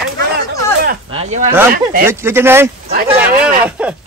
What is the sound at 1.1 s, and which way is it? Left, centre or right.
Speech, right.